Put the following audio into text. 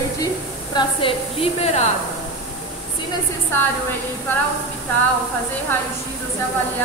Para ser liberado. Se necessário ele ir para o hospital, fazer raio-x ou se avaliar.